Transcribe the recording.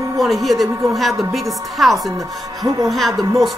We want to hear that we're going to have the biggest house and who's going to have the most.